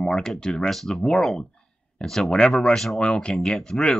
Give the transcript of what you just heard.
Market to the rest of the world. And so whatever Russian oil can get through.